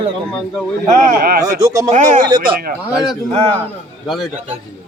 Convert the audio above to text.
हाँ, जो कम मांगता वही लेता.